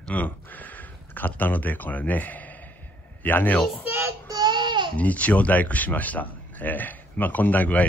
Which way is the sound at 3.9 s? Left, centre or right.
Centre.